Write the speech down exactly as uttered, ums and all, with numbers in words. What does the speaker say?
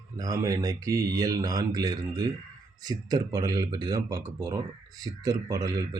நாம் இன்னைக்கு இயல் நான்கிலிருந்து சித்தர் பாடல்கள் பற்றி தான் பார்க்க போகிறோம். சித்தர் பாடல்கள்.